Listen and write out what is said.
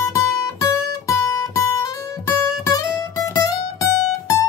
(no speech)